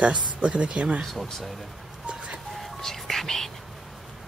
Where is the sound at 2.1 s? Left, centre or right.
Right.